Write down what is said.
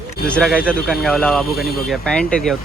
दुसरा कायचा दुकान गावला बाबू कनी बघूया. पॅन्ट घेऊ.